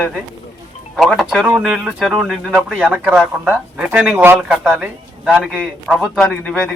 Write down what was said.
ఒకటి చెరువు నీళ్లు చెరువు నిండినప్పుడు వెనక్కి రాకుండా రిటైనింగ్ వాల్ కట్టాలి. దానికి ప్రభుత్వానికి నివేదిక.